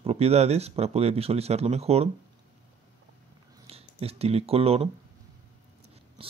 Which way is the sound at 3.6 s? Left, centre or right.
Right.